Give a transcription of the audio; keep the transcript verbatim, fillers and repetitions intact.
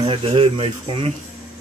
I had the hood made for me.